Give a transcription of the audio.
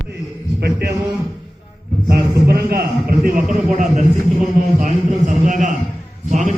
పెట్టాము. శుభ్రంగా ప్రతి ఒక్కరూ కూడా దర్శించుకుందాం. సాయంత్రం సరదాగా స్వామి.